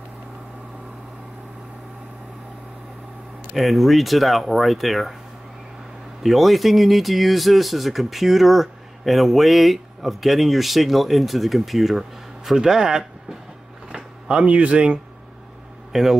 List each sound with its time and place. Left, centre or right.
3.5 s speech: centre
6.2 s speech: centre; by 15.0 s right
15.9 s a man's voice: centre